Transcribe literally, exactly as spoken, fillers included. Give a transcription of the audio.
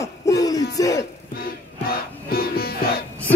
Ulice!